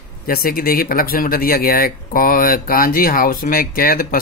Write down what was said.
जैसे कि देखिए पहला क्वेश्चन बेटा दिया गया है, कांजी हाउस में कैद।